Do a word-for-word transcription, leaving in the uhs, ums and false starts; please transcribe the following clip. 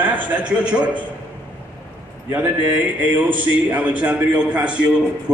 That's your choice. The other day, A O C, Alexandria Ocasio.